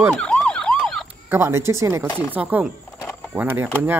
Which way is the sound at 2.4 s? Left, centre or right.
Right.